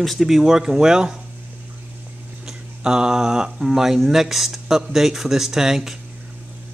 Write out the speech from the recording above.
Seems to be working well. My next update for this tank